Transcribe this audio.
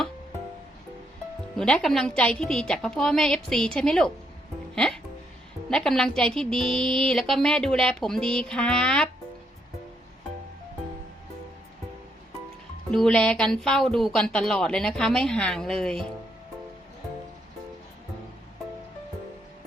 หนูได้กำลังใจที่ดีจากพ่อพ่อแม่ FC ใช่ไหมลูก ฮะ ได้กำลังใจที่ดีแล้วก็แม่ดูแลผมดีครับ ดูแลกันเฝ้าดูกันตลอดเลยนะคะ ไม่ห่างเลย